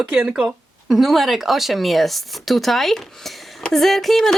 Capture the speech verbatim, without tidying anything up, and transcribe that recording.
Okienko. Numerek osiem jest tutaj. Zerknijmy do